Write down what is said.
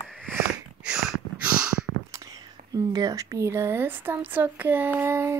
Der Spieler ist am Zocken.